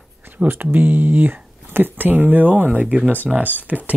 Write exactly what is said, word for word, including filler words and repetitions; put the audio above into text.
It's supposed to be fifteen mil, and they've given us a nice fifteen.